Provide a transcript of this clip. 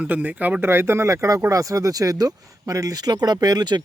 ఉంటుంది. కాబట్టి రైతన్నలు ఎక్కడా కూడా అశ్రద్ధ చేయొద్దు. మరి లిస్టులో కూడా పేర్లు చెక్.